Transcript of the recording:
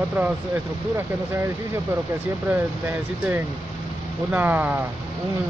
Otras estructuras que no sean edificios, pero que siempre necesiten un